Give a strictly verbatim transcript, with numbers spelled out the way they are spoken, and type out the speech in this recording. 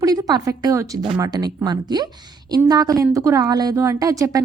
ఇప్పుడు ఇది పర్ఫెక్ట్గా వచ్చింది అనమాట నెక్ మనకి. ఇందాక ఎందుకు రాలేదు అంటే అది చెప్పాను.